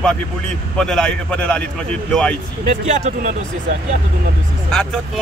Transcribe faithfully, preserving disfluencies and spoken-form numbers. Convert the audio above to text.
Papye pou li pandan la pandan l aletranje lè Ayiti. Men ki atant ou nan dosye sa? Ki atant ou nan dosye sa? Atant.